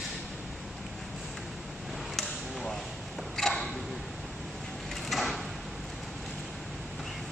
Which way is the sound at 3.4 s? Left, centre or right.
Centre.